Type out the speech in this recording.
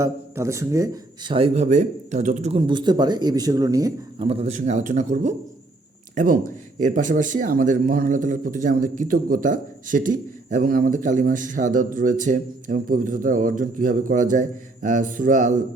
তাদের সঙ্গে স্বাভাবিকভাবে তারা যতটুকু বুঝতে পারে এই বিষয়গুলো নিয়ে আমরা তাদের সঙ্গে আলোচনা করব। এবং এর পাশাপাশি আমাদের মহান আল্লাহ তাআলার প্রতি যে আমাদের কৃতজ্ঞতা সেটি, এবং আমাদের কালিমা শাহাদাত রয়েছে এবং পবিত্রতা অর্জন কীভাবে করা যায়, সূরা আল।